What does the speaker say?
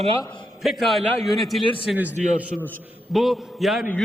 Pekala yönetilirsiniz diyorsunuz. Bu yani.